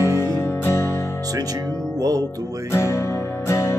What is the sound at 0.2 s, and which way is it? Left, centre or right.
Music, left.